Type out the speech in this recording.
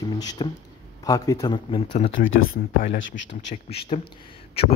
Parkway tanıtım videosunu paylaşmıştım, çekmiştim. Çuba.